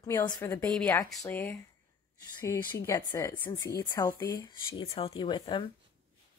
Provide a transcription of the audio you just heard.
Meals for the baby, actually. She gets it since he eats healthy. She eats healthy with him.